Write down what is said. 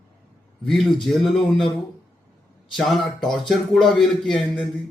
వీళ్ళు జైలులో ఉన్నారు. చాలా టార్చర్ కూడా వీళ్ళకి అయింది.